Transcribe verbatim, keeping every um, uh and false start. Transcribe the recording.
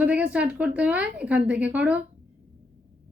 থেকে স্টার্ট করতে হয়? এখান থেকে করো।